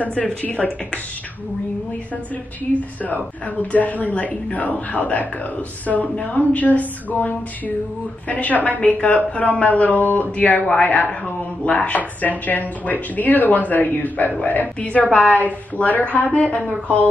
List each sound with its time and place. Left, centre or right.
0.4 s a woman's voice: left
2.7 s a woman's voice: left